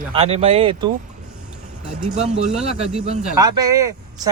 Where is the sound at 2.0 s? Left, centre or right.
Right.